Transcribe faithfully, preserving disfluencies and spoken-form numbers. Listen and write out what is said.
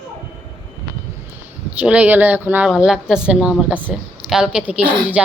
চলে গেল, এখন আর ভালো লাগতেছে না আমার কাছে। কালকে থেকে শুনছি।